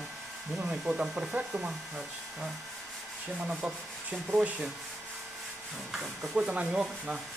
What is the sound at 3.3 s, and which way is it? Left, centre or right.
Sanding, right.